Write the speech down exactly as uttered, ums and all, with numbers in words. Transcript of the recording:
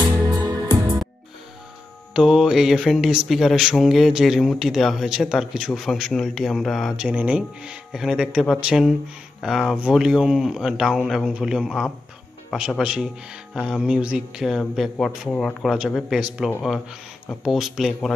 তো এই এফএনডি স্পিকারের সঙ্গে যে রিমোটটি দেওয়া হয়েছে তার কিছু ফাংশনালিটি আমরা জেনে নেই। এখানে দেখতে পাচ্ছেন ভলিউম ডাউন এবং ভলিউম আপ, পাশাপাশি music backward forward করা যাবে, pace plo pose play করা।